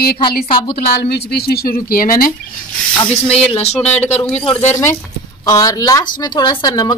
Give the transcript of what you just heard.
ये खाली साबुत लाल मिर्च पीसनी शुरू की है मैंने। अब इसमें ये लहसुन ऐड करूंगी थोड़ी देर में, और लास्ट में थोड़ा सा नमक।